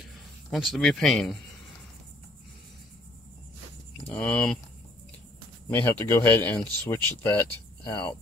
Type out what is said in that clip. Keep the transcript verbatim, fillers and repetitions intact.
Wants to be a pain. Um, may have to go ahead and switch that out.